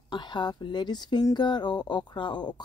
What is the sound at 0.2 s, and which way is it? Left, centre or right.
Speech, left.